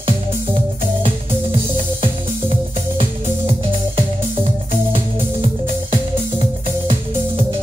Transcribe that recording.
(no speech)